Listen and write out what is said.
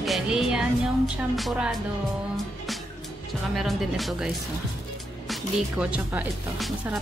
Kay Lian yung champurado. Tsaka meron din ito guys. Oh. Biko, tsaka ito. Masarap.